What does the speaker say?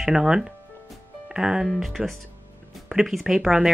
On and just put a piece of paper on there.